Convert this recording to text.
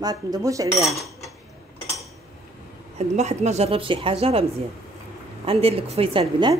ما تندموش عليها. حد ما جرب شي حاجة راه مزيان. غندير الكفيته البنات.